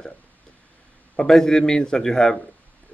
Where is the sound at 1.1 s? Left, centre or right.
Centre.